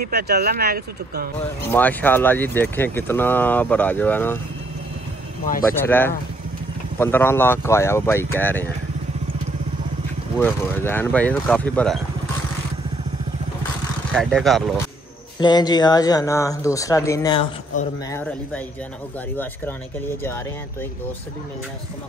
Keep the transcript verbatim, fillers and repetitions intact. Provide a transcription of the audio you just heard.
पे चल रहा, मैं किसको चुका हूँ। माशाल्लाह जी, देखें कितना बड़ा जो है ना बछड़ा है, पंद्रह लाख का आया वो भाई कह रहे हैं। वो हो जैन भाई, ये तो काफ़ी बड़ा है, साइडे कर लो। ले जी, आज है ना दूसरा दिन है और मैं और अली भाई जो है ना वो गाड़ी वाश कराने के लिए जा रहे हैं। तो एक दोस्त से भी मिलना है, उसको मैं।